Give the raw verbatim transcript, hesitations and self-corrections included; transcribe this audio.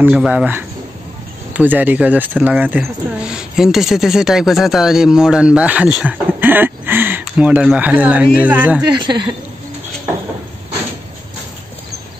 बाबा पुजारीको जस्तो लगाएको थियो। यो पनि त्यस्तै त्यस्तै टाइपको छ, तर अलि मोडर्न बाबाले मोडर्न बाबाले लाउने जस्तो छ।